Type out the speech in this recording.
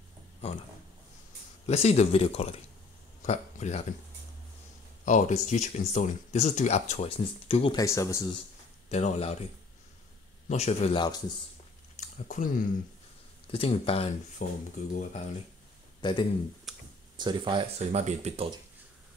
Oh no. Let's see the video quality. Crap, what did happen? Oh, there's YouTube installing. This is through Aptoide. Since Google Play services, they're not allowed here. Not sure if it's allowed since I couldn't. This thing is banned from Google apparently. They didn't certify it, so it might be a bit dodgy.